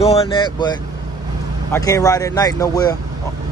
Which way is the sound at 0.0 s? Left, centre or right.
Centre.